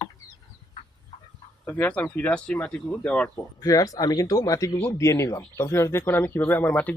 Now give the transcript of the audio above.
তো ভিউয়ার্স, আমি ফিরে আসছি মাটিগুলো দেওয়ার পর। ভিউয়ার্স, আমি কিন্তু মাটিগুলো দিয়ে নিলাম। তো ভিউয়ার্স দেখুন আমি কিভাবে আমার মাটি।